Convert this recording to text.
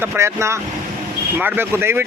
ಪ್ರಯತ್ನ ಮಾಡಬೇಕು ದಯವಿಟ್ಟು.